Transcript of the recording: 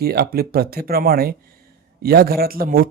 की आपले प्रथेप्रमाणे या घरातलं मोठं.